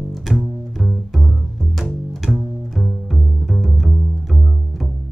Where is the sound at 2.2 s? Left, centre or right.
Centre.